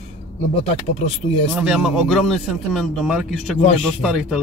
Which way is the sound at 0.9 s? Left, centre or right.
Left.